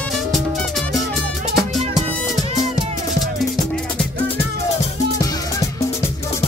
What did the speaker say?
(no speech)